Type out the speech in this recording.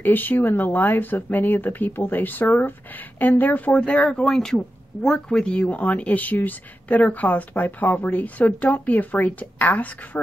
Issue in the lives of many of the people they serve, and therefore they're going to work with you on issues that are caused by poverty. So don't be afraid to ask for